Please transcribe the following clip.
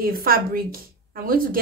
A fabric. I'm going to get